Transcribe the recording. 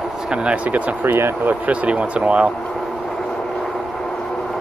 It's kind of nice to get some free electricity once in a while.